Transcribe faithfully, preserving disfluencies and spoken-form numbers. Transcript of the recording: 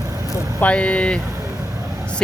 ตกไป